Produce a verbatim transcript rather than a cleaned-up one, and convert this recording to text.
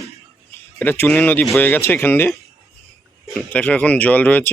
এটা চূর্ণী নদী বয়ে গেছে এখান দিয়ে। দেখো এখন জল রয়েছে।